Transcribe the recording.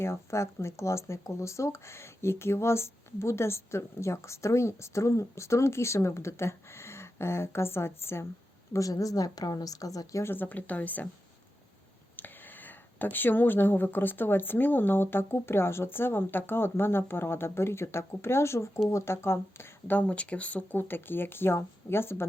Ефектний, класний колосок, який у вас буде як стрункішими будете казатися. Боже, не знаю, як правильно сказати, я вже заплітаюся. Так що можна його використовувати сміло на отаку пряжу. Це вам така от мене порада. Беріть отаку пряжу, в кого така дамочки в соку, такі як я. Я себе